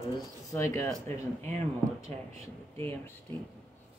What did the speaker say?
It's like there's an animal attached to the damn staples.